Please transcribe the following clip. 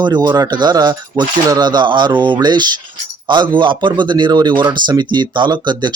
ಹೋರಾಟಗಾರ ವಕೀಲರಾದ ಆರ್ ಓಬಳೇಶ್ ಹಾಗೂ ಅಪರ್ ಭದ್ರಾ ನೀರಾವರಿ ಹೋರಾಟ ಸಮಿತಿ ತಾಲೂಕು ಅಧ್ಯಕ್ಷ.